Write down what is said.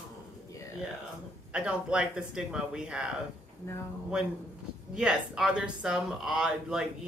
Yeah. Yeah. I don't like the stigma we have. No. When, yes, are there some odd, like,